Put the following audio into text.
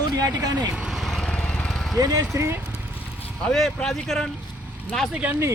या ठिकाणी NH 3 हवे प्राधिकरण नाशिक यांनी.